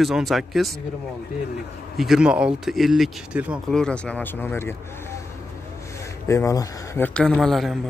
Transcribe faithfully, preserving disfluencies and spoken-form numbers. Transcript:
Yuz o'n sakkiz yigirma olti ellik. Yigirma olti ellik. Telefon qilaverasizlar mana shu nomerga. Bemalol. Bu yoqqa nimalar ham bor.